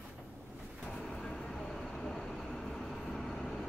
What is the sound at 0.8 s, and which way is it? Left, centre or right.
Train, centre.